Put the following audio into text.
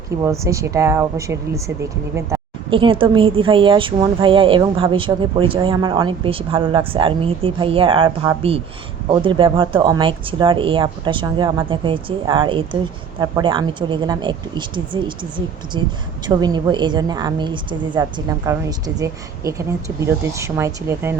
কি বলছে সেটা অবশ্যই রিলসে দেখে নেবেন। এখানে তো মেহেদি ভাইয়া, সুমন ভাইয়া এবং ভাবির সঙ্গে পরিচয় হয়ে আমার অনেক বেশি ভালো লাগছে। আর মেহেদি ভাইয়া আর ভাবি ওদের ব্যবহার তো অমায়িক ছিল। আর এই আপুটার সঙ্গে আমার দেখা হয়েছে। আর এই তো তারপরে আমি চলে গেলাম একটু স্টেজে একটু যে ছবি নিব, এই জন্যে আমি স্টেজে যাচ্ছিলাম, কারণ স্টেজে এখানে হচ্ছে বিরতির সময় ছিল, এখানে।